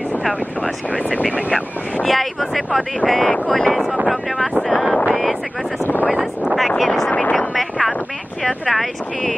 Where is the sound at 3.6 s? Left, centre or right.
Centre.